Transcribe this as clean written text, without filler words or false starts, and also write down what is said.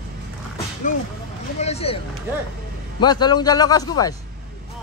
Nu, Malaysia ya? Mas, tolong jalur kasku, Mas.